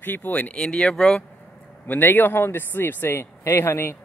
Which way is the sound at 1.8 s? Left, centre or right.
Left.